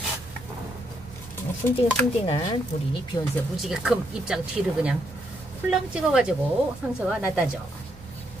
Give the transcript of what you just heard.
순딩순딩한 우리 비욘세 무지개금 입장 뒤를 그냥 홀랑 찍어가지고 상처가 났다죠.